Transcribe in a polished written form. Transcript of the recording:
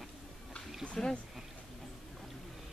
Siehst du das?